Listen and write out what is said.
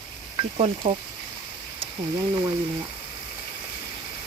ที่ก้นครก โหยังนัวอยู่เลยอะ